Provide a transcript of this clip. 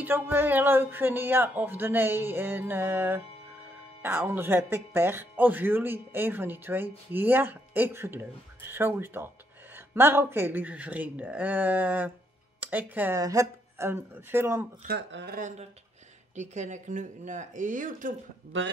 Het ook weer leuk vinden, ja of de nee. En ja, anders heb ik pech. Of jullie, een van die twee. Ja, ik vind het leuk. Zo is dat. Maar oké, lieve vrienden. Ik heb een film gerenderd. Die kan ik nu naar YouTube brengen.